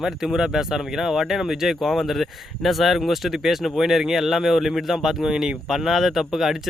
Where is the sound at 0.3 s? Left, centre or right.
Centre.